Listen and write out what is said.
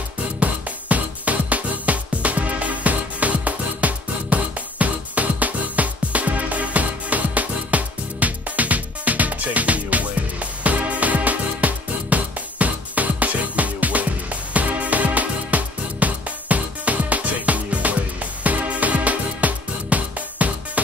Take me away. Take me away. Take me away.